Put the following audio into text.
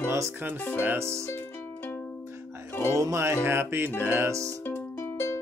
Must confess, I owe my happiness.